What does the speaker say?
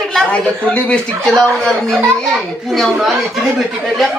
अगं, तू लिपस्टिकचे लावणार मी पुण्याहून आली ती लिपस्टिक.